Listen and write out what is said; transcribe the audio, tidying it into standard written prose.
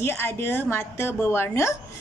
Dia ada mata berwarna.